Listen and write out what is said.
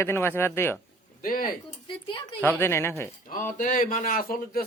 দিন বাসি ভাত দিও? দে। সব দিন নাকি? হ্যাঁ, দে, মানে আসল।